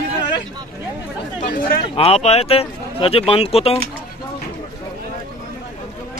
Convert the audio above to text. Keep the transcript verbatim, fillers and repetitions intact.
आप आए थे सच बंद को तो।